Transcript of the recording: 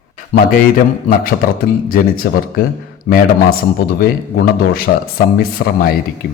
മകയിരം നക്ഷത്രത്തിൽ ജനിച്ചവർക്ക് മേടമാസം പൊതുവെ ഗുണദോഷ സമ്മിശ്രമായിരിക്കും.